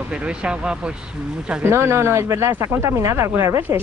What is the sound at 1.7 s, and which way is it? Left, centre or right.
Speech, right.